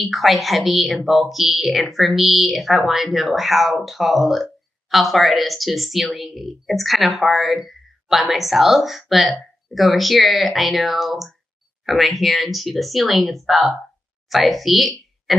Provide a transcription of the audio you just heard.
quite heavy and bulky. And for me, if I want to know how tall, how far it is to the ceiling, it's kind of hard by myself. But like over here, I know from my hand to the ceiling, it's about 5 feet. And